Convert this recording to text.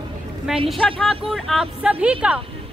मैं निशा ठाकुर आप सभी का।